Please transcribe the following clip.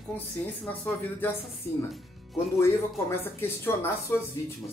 Consciência na sua vida de assassina, quando Eva começa a questionar suas vítimas.